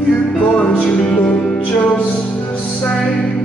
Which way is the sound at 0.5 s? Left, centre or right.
Left.